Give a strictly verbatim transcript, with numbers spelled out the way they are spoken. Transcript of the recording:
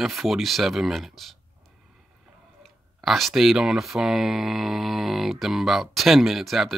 and forty-seven minutes. I stayed on the phone with them about ten minutes after.